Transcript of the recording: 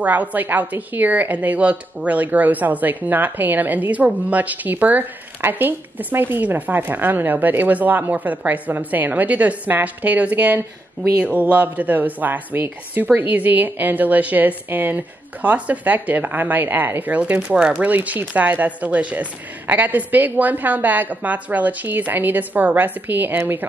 Sprouts like out to here, and they looked really gross. I was like not paying them, and these were much cheaper. I think this might be even a 5 pound. I don't know, but it was a lot more for the price is what I'm saying. I'm gonna do those smashed potatoes again. We loved those last week. Super easy and delicious and cost effective, I might add. If you're looking for a really cheap side, that's delicious. I got this big 1 pound bag of mozzarella cheese. I need this for a recipe, and we can